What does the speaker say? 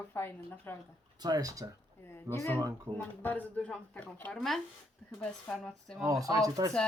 Fajne, naprawdę. Co jeszcze? Nie wiem, Losowanku. mam bardzo dużą taką farmę. To chyba jest farma, tutaj mamy O, słuchajcie, to jest owce.